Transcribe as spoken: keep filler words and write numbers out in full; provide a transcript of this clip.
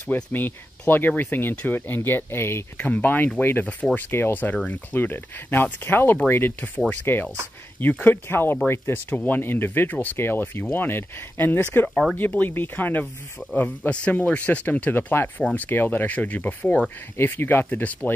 With me, plug everything into it, and get a combined weight of the four scales that are included. Now it's calibrated to four scales. You could calibrate this to one individual scale if you wanted, and this could arguably be kind of a, a similar system to the platform scale that I showed you before if you got the display.